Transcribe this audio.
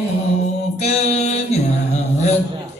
Kab niam.